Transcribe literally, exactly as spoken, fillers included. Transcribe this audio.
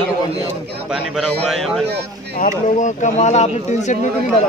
पानी भरा हुआ है यहाँ पे। आप लोगों का माल आपने टीन सेट में क्यों नहीं डाला?